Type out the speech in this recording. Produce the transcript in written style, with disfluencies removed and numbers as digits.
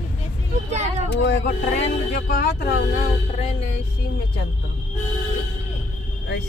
वो एगो ट्रेन जो कहत रहो ना, वो ट्रेन ऐसी में चलता।